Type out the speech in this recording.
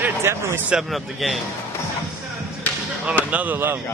They're definitely stepping up the game on another level.